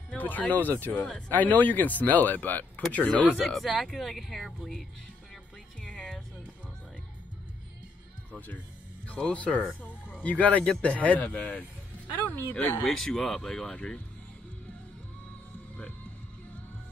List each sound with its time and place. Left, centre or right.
0.2 s speech: left
3.4 s speech: centre
5.8 s music: centre
8.3 s speech: left
9.0 s speech: left
12.8 s speech: centre